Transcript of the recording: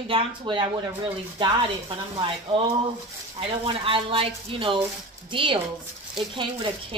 Down to it, I would have really got it, but I'm like, oh, I don't want to, I like, you know, deals. It came with a